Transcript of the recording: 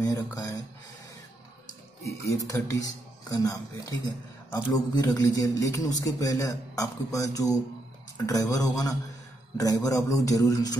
मैं रखा है F30 का नाम पे, ठीक है। आप लोग भी रख लीजिए, लेकिन उसके पहले आपके पास जो ड्राइवर होगा ना, ड्राइवर आप लोग जरूर इंस्टॉल।